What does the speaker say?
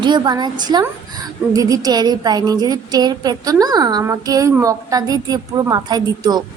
Video বানাচ্ছিলাম, দিদি টেরই পায়নি। যদি টের পেতো না, আমাকে ওই মগটা দিয়ে পুরো মাথায় দিত।